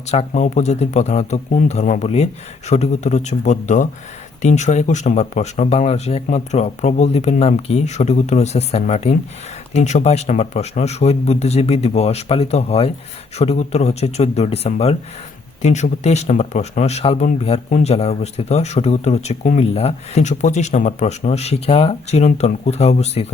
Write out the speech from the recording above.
চাকমা উপজাতির প্রধানত কোন ধর্মাবলী? সঠিক উত্তর হচ্ছে বৌদ্ধ। 321 নম্বর প্রশ্ন, বাংলাদেশের একমাত্র প্রবল দ্বীপের নাম কি? সঠিক উত্তর হচ্ছে সেন্ট মার্টিন। 322 নম্বর প্রশ্ন, শহীদ বুদ্ধিজীবী দিবস পালিত হয়? সঠিক উত্তর হচ্ছে 14 ডিসেম্বর। 323 নম্বর প্রশ্ন, শালবন বিহার কোন জেলায় অবস্থিত? সঠিক উত্তর হচ্ছে কুমিল্লা। 325 নম্বর প্রশ্ন, শিখা চিরন্তন কোথায় অবস্থিত?